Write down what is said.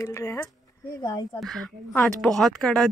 मिल रहे हैं। आज बहुत कड़ा।